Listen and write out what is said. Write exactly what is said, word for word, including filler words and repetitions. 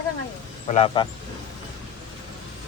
Sa ngayon. Wala pa.